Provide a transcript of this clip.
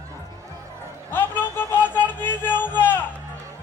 आप लोगों को भाषण नहीं दूंगा।